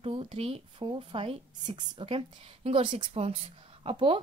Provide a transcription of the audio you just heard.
2 3 4 5 6. Okay, இங்கே ஒரு 6 pounds. அப்போது